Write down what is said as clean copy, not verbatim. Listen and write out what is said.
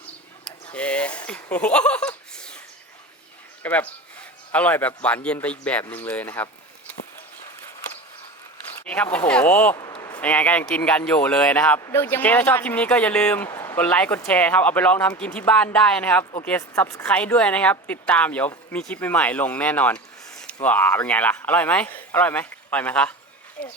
โอเค ก็แบบ อร่อยแบบหวานเย็นไปอีกแบบหนึ่งเลยนะครับ นี่ครับโอ้โห ยังไงก็ยังกินกันอยู่เลยนะครับ ดูยัง โอเคถ้าชอบคลิปนี้ก็อย่าลืมกดไลค์กดแชร์ครับเอาไปลองทำกินที่บ้านได้นะครับโอเค Subscribe ด้วยนะครับ ติดตามเดี๋ยวมีคลิปใหม่ๆลงแน่นอน ว้าเป็นไงล่ะ อร่อยไหมอร่อยไหมอร่อยไหมคะ